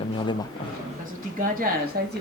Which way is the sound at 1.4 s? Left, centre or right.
Right.